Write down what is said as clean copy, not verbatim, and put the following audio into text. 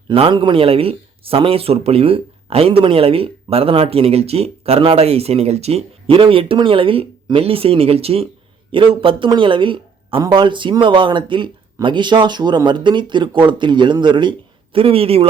4 மணி அளவில் சமய சொற்பொழிவு, 5 மணி அளவில் பரதநாட்டிய நிகழ்ச்சி, கர்நாடக இசை நிகழ்ச்சி, இரவு 8 மணி அளவில் மெல்லிசை நிகழ்ச்சி, இரவு 10 மணி அளவில் அம்பாள் சிம்ம வாகனத்தில் மகிஷாசூர மர்தினி திருக்கோலத்தில் எழுந்தருளி திருவீதி உலா.